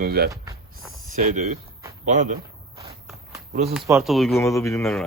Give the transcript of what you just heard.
Yer SDÜ. Bana dön. Burası Ispartalı Uygulamalı Bilimler.